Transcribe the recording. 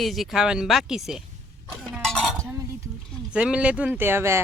હજી ખાવાની બાકી છે. જમી લીધું. જમી લીધું ને તે હવે.